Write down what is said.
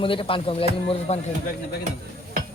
মধ্যে একটা পান খাবো, একদিন মোড়ের পান খাই।